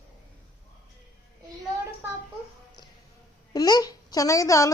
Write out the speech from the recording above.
ಇಲ್ಲೋಡು ಪಾಪು. ಇಲ್ಲಿ ಚೆನ್ನಾಗಿದೆ ಹಾಲು.